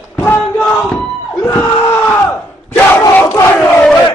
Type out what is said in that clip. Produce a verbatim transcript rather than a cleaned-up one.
Pango! Ra! Kia mau pango e!